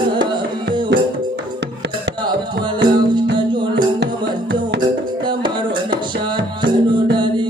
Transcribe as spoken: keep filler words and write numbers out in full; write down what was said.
Tatap walang tajolong ngamadong tamaro nasat dari.